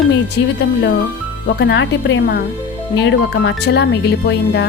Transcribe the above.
మీ జీవితంలో ఒకనాటి ప్రేమ నేడు ఒక మచ్చలా మిగిలిపోయిందా?